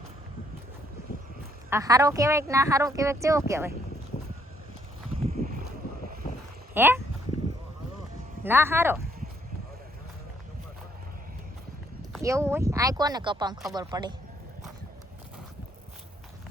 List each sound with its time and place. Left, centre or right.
1.7 s speech: centre
5.1 s a sound: right
6.7 s speech: centre
8.4 s speech: centre
12.2 s speech: centre